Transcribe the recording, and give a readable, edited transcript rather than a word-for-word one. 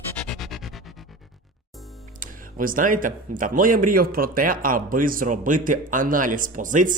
Ви знаєте, давно я мріяв про те, аби зробити аналіз позицій.